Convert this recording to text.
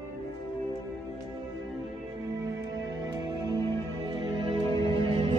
(no speech)